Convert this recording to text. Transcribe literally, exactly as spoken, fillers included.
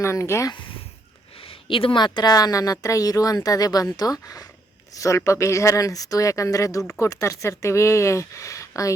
ನನಗೆ. ಇದು ಮಾತ್ರ ನನ್ನ ಹತ್ರ ಇರುವಂಥದ್ದೇ ಬಂತು. ಸ್ವಲ್ಪ ಬೇಜಾರು ಅನ್ನಿಸ್ತು, ಯಾಕಂದರೆ ದುಡ್ಡು ಕೊಟ್ಟು ತರಿಸಿರ್ತೀವಿ.